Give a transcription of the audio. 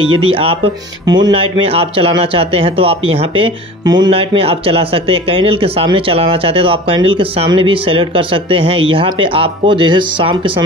यदि आप moon night में आप चलाना चाहते हैं तो आप यहाँ पे मून नाइट में आप चला सकते हैं। कैंडल के सामने चलाना चाहते हैं तो आप कैंडल के सामने भी सेलेक्ट कर सकते हैं। यहाँ पे आपको जैसे शाम के समय।